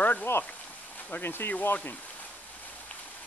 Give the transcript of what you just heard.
Bird, walk. I can see you walking.